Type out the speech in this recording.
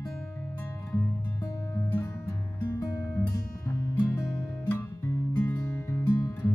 (no speech)